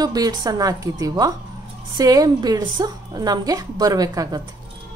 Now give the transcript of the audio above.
ಬೀಡ್ಸನ್ನು ಹಾಕಿದ್ದೀವೋ same beads ನಮಗೆ ಬರಬೇಕಾಗತ್ತೆ.